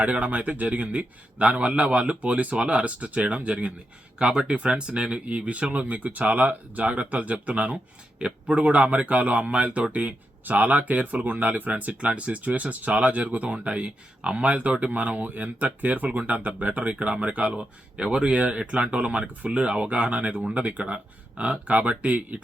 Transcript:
అడగడం అయితే జరిగింది. దానివల్ల వాళ్ళు పోలీసు వాళ్ళు అరెస్ట్ చేయడం జరిగింది. కాబట్టి ఫ్రెండ్స్, నేను ఈ విషయంలో మీకు చాలా జాగ్రత్తలు చెప్తున్నాను. ఎప్పుడు కూడా అమెరికాలో అమ్మాయిలతోటి చాలా కేర్ఫుల్గా ఉండాలి ఫ్రెండ్స్. ఇట్లాంటి సిచ్యువేషన్స్ చాలా జరుగుతూ ఉంటాయి. అమ్మాయిలతోటి మనం ఎంత కేర్ఫుల్గా ఉంటే అంత బెటర్. ఇక్కడ అమెరికాలో ఎవరు ఎట్లాంటి వాళ్ళు మనకి ఫుల్ అవగాహన అనేది ఉండదు ఇక్కడ. కాబట్టి.